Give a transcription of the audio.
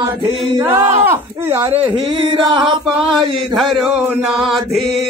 धीरा, अरे हीरा पाई धरो ना धीरा।